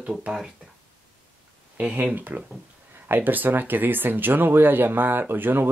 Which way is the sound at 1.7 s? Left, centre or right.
Right.